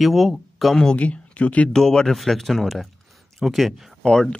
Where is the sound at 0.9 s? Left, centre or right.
Left.